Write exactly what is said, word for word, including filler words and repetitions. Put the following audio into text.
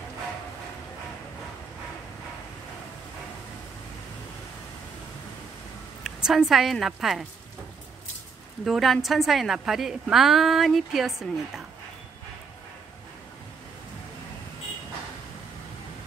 천사의 나팔, 노란 천사의 나팔이 많이 피었습니다.